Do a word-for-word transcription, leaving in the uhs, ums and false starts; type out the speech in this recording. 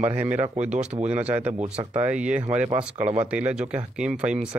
है मेरा, कोई दोस्त बूझना चाहे तो पूछ सकता है। ये हमारे पास कड़वा तेल है जो कि हकीम फ़हीम।